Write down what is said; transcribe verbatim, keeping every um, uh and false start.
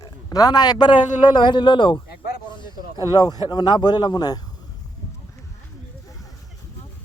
রানা একবারে হেঁটে লইলো, হেঁটে লইলো। একবার বরণ যেত। না বলিলাম মনে হয়।